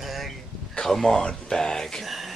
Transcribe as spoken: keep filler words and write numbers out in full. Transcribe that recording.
Come on, fag.